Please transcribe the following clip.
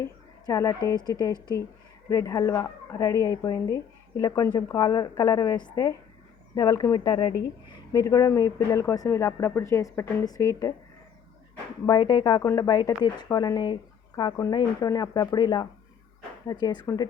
చాలా tasty tasty bread halwa ready అయిపోయింది. ఇలా కొంచెం కలర్ వేస్తే డబల్ కా మీఠా రెడీ. మీరు కూడా మీ పిల్లల కోసం ఇలా అప్పుడప్పుడు చేసి పెట్టండి స్వీట్. బయటే కాకుండా, బయట తెచ్చుకోవాలనే కాకుండా ఇంట్లోనే అప్పుడప్పుడు ఇలా చేసుకుంటే.